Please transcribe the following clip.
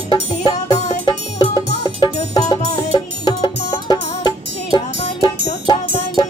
शेरा वाली हो माँ, जोता वाली हो माँ, शेरा वाली जोता वाली।